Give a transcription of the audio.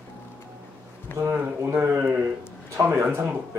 우선은 오늘 처음에 연상북배.